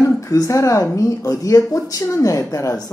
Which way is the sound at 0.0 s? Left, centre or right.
Left.